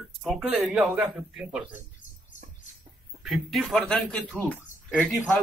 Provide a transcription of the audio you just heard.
Total area हो गया 15%। 50% के थ्रू 85।